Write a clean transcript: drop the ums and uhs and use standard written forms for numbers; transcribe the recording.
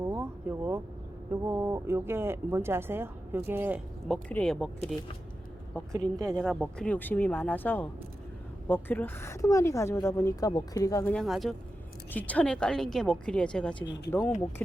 요게 뭔지 아세요? 요게 머큐리예요. 머큐리. 머큐리인데 제가 머큐리 욕심이 많아서 머큐리를 하도 많이 가져오다 보니까 머큐리가 그냥 아주 귀천에 깔린 게 머큐리예요. 제가 지금 너무 머큐리.